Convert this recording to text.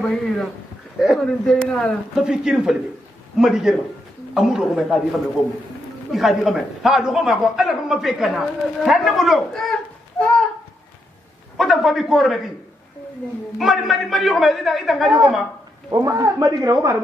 Banyi ra. N ma di na ra. Xa fe keren fala i bɛ. N ma di gere ma. A mu dɔxɔma i xa di xɛmɛ xɔn ma. I xa di xɛmɛ. Ha dɔxɔma xɔn, Ala xa n ma fe kana. Ha na bolo. Wo tan famille kɔrɔ mɛxi. Madi yoxoma, i tan xa di yoxoma. O madi gere, wo mara.